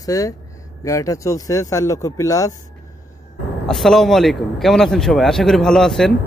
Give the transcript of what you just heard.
গাড়িটা চলছে 4 লক্ষ প্লাস। আসসালামু আলাইকুম, কেমন আছেন সবাই? আশা করি ভালো আছেন।